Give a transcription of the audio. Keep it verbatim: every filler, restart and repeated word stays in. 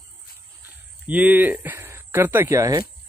ये करता क्या है?